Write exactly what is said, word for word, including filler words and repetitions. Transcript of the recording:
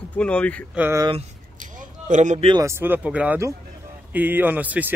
Puno ovih e, romobila svuda po gradu i ono, svi.